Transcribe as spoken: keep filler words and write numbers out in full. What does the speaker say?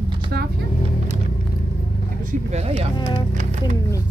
Staafje? In principe wel, hè? Ja. Uh, vind ik niet.